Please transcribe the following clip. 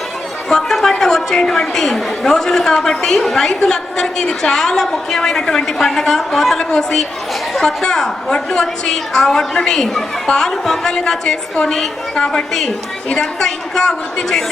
కొత్త పంట వచ్చేటువంటి రోజులు కాబట్టి రైతులందరికీ ఇది చాలా ముఖ్యమైనటువంటి పండుగ. కోతలు కోసి కొత్త వడ్లు వచ్చి ఆ వడ్లుని పాలు పొంగలుగా చేసుకొని కాబట్టి ఇదంతా ఇంకా వృద్ధి చెంది.